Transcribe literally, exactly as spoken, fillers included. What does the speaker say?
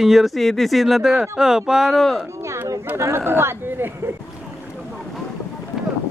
Senior citizen lang tayo. Oh, paano? Niya, baka matuwad.